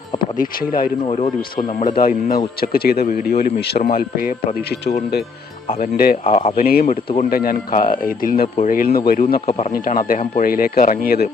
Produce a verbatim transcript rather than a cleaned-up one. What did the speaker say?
പ്രതീക്ഷയിലായിരുന്നു ഓരോ ദിവസവും. നമ്മളിതാ ഇന്ന് ഉച്ചക്ക് ചെയ്ത വീഡിയോയിൽ ഈശ്വർ മാൽപെയെ പ്രതീക്ഷിച്ചുകൊണ്ട് അവന്റെ അവനെയും എടുത്തുകൊണ്ട് ഞാൻ ഇതിൽ നിന്ന് പുഴയിൽ നിന്ന് വരൂ എന്നൊക്കെ പറഞ്ഞിട്ടാണ് അദ്ദേഹം പുഴയിലേക്ക് ഇറങ്ങിയത്.